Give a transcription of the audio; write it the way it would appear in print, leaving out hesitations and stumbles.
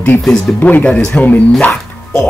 Defense. The boy got his helmet knocked off.